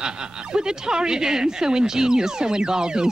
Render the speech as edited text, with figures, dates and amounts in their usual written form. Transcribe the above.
With Atari games so ingenious, so involving,